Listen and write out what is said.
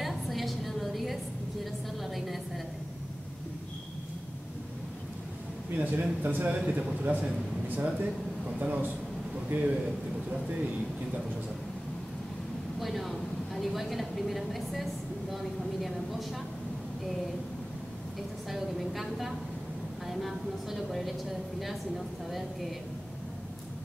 Soy Ayelén Rodríguez y quiero ser la reina de Zárate. Bien, Ayelén, tercera vez que te postulás en Miss Zárate. Contanos por qué te postulaste y quién te apoyó a hacerlo. Bueno, al igual que las primeras veces, toda mi familia me apoya. Esto es algo que me encanta. Además, no solo por el hecho de desfilar, sino saber que